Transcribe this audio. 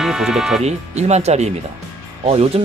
보조 배터리 1만짜리입니다. 요즘